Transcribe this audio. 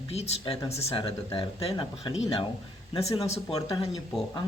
Impeach etong si Sara Duterte, napakalinaw na sinusuportahan niyo po ang